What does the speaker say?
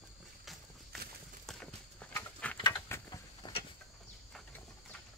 (no speech)